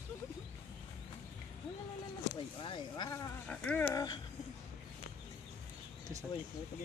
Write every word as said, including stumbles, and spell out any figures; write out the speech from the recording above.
Uy, ay, ah. Uy,